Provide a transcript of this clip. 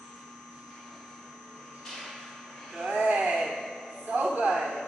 Good. So good.